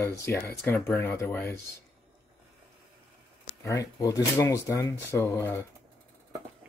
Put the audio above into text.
Yeah, it's gonna burn otherwise. Alright, well, this is almost done, so.